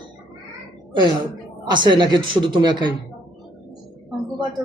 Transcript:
আছে নাকি শুধু তুমি একাই?